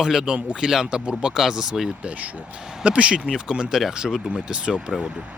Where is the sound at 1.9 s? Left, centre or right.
Right.